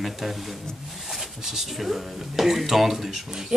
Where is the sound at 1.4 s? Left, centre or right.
Centre.